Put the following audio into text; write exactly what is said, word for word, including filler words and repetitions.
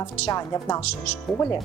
Навчання в нашій школі.